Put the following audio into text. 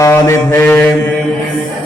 നിധേ.